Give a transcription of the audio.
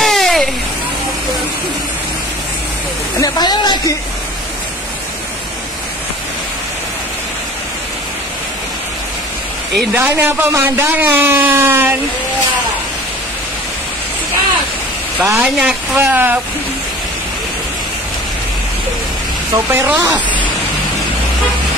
Ini payung lagi. Indahnya pemandangan. Banyak truk. Sopir los.